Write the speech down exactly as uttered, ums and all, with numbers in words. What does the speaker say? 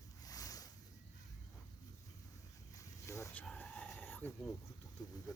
제가 저기 보면 굴뚝도 보이잖아요.